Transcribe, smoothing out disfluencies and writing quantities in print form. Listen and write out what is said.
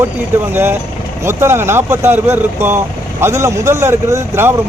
போட்டியிட்டவங்க மொத்தம் நாங்கள் 46 பேர் இருக்கோம். அதில் முதல்ல இருக்கிறது திராவிட.